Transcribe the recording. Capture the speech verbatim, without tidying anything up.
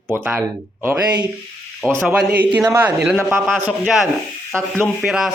Potal. Okay? O sa one eighty naman, ilan ang papasok dyan? Tatlong piraso.